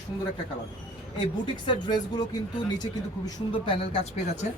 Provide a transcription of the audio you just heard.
সুন্দর একটা কালার। এই বুটিক্সের ড্রেসগুলো কিন্তু নিচে কিন্তু খুবই সুন্দর প্যানেল কাজ পেয়ে যাচ্ছেন।